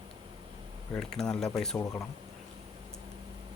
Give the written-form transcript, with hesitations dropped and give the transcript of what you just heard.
മേടിക്കണ നല്ല പൈസ കൊടുക്കണം.